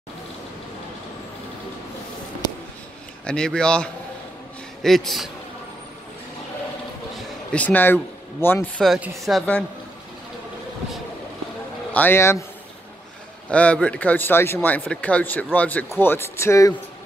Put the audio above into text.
And here we are. It's now 1:37 AM. We're at the coach station waiting for the coach that arrives at 1:45.